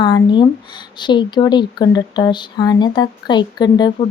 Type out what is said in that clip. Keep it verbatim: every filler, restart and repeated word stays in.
ഹാനിയും ഷെയ്ക്കും ഇവിടെ ഇരിക്കുന്നുണ്ട് കേട്ടോ. ഹാനി അതൊക്കെ കഴിക്കുന്നുണ്ട്. ഫുഡ്.